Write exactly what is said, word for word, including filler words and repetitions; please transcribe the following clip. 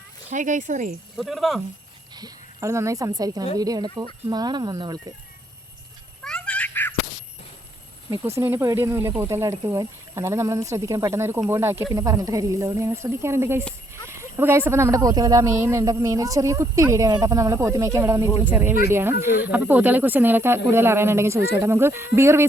Hi guys, പറയേ. അവൾ നന്നായി സംസാരിക്കണം. വീഡിയോ കണ്ടപ്പോൾ നാണം വന്നു അവൾക്ക്. മിക്കൂസിന് പിന്നെ പേടിയൊന്നുമില്ല പോത്തുകളുടെ അടുത്ത് പോകാൻ. എന്നാലും നമ്മളൊന്ന് ശ്രദ്ധിക്കണം. പെട്ടെന്ന് ഒരു കൊമ്പൗണ്ടാക്കിയാൽ പിന്നെ പറഞ്ഞിട്ട് കാര്യമില്ല. അതുകൊണ്ട് ഞങ്ങൾ ശ്രദ്ധിക്കാറുണ്ട് ഗൈസ്. അപ്പോൾ ഗൈസ്, അപ്പോൾ നമ്മുടെ പോത്തുകൾ ഇതാ മെയിൻ ഉണ്ട്. അപ്പോൾ മെയിൻ ഒരു ചെറിയ കുട്ടി വീഡിയോ ആണ് കേട്ടോ. അപ്പോൾ നമ്മൾ പോത്ത് മേയ്ക്കാൻ ഇവിടെ വന്നിരിക്കുന്ന ചെറിയ വീഡിയോ ആണ്. അപ്പോൾ പോത്തുകളെ കുറിച്ച് എന്തെങ്കിലുമൊക്കെ കൂടുതൽ അറിയാനുണ്ടെങ്കിൽ ചോദിച്ചോട്ടെ. നമുക്ക് ബിയർ.